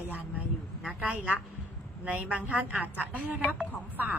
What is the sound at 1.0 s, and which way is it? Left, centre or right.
A woman's voice, right.